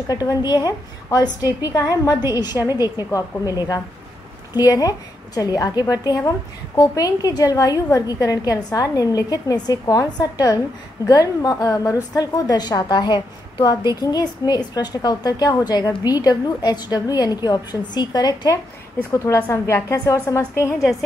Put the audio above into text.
उष्णकटिबंधीय है और स्टेपी का है मध्य एशिया में देखने को आपको मिलेगा। क्लियर है? चलिए आगे बढ़ते हैं हम। कोपेन के जलवायु वर्गीकरण के अनुसार निम्नलिखित में से कौन सा टर्म गर्म मरुस्थल को दर्शाता है? तो आप देखेंगे इसमें इस प्रश्न का उत्तर क्या हो जाएगा, BWHW, यानी कि option C correct है। इसको थोड़ा सा हम व्याख्या से और समझते हैं। जैसे